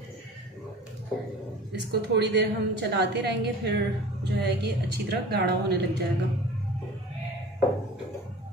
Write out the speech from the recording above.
इसको थोड़ी देर हम चलाते रहेंगे, फिर जो है कि अच्छी तरह गाढ़ा होने लग जाएगा।